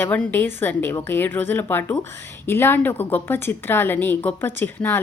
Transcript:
7 days అండి. ఒక 7 రోజుల పాటు ఇలాంటి ఒక గొప్ప చిత్రాలని, గొప్ప చిహ్నాలు.